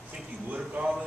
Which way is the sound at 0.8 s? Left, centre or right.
Right.